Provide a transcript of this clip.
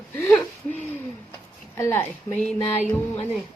Ala eh, mahina yung ano eh.